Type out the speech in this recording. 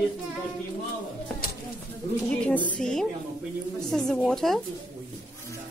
You can see this is the water.